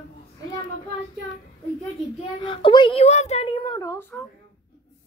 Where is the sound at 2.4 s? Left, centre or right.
Centre.